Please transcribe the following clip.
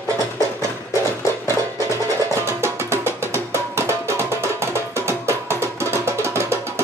(no speech)